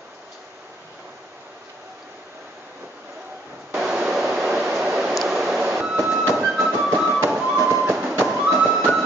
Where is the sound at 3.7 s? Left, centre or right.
Centre.